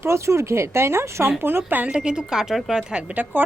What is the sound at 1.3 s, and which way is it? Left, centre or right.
Speech, right.